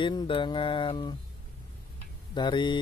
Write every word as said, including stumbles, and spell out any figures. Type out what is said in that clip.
Dengan dari.